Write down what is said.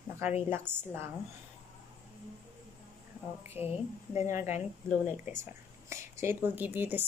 Naka-relax lang. Okay. Then we're going to blow like this one. So it will give you the